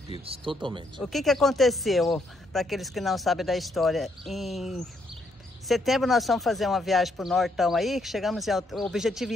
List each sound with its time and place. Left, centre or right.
0.2 s speech: centre
1.0 s speech: centre